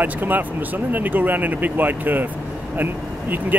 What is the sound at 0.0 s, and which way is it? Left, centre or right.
Speech, right.